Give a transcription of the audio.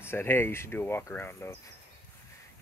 Said, hey, you should do a walk around of.